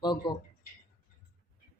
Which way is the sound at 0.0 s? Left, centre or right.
Centre.